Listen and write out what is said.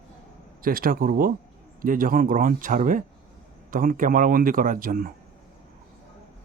চেষ্টা করব যে যখন গ্রহণ ছাড়বে তখন ক্যামেরাবন্দি করার জন্য।